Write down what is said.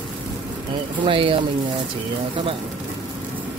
Đấy, hôm nay mình chỉ các bạn.